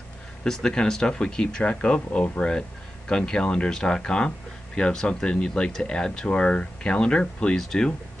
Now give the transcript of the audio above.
This is the kind of stuff we keep track of over at guncalendars.com. If you have something you'd like to add to our calendar, please do.